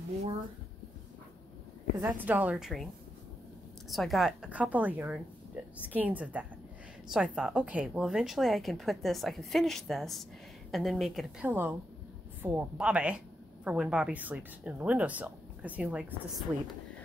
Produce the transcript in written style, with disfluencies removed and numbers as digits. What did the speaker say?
More, because that's Dollar Tree. So I got a couple of yarn skeins of that. So I thought, okay, well, eventually I can put this, I can finish this and then make it a pillow for Bobby, for when Bobby sleeps in the windowsill, because he likes to sleep.